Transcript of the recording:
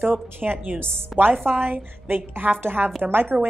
Can't use Wi-Fi, they have to have their microwave.